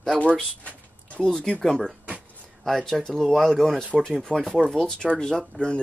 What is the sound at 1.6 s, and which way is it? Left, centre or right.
Speech, centre.